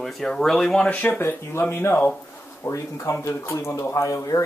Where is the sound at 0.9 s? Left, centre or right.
Left.